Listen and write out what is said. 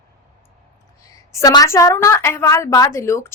સમાચારોના અહેવાલ બાદ લોક